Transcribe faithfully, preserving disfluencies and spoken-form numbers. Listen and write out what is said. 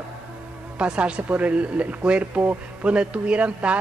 pasarse por el, el cuerpo, por donde tuvieran.